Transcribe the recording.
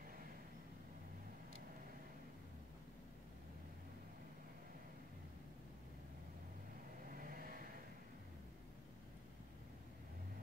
(no speech)